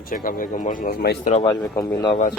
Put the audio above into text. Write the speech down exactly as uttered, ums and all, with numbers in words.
Ciekawego można zmajstrować, wykombinować.